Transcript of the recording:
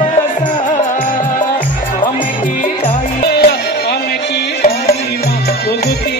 आम की डाली, आम की डाली माँ।